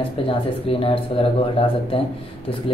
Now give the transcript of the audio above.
पे जहाँ से स्क्रीन एड्स वगैरह को हटा सकते हैं। तो इसके लिए।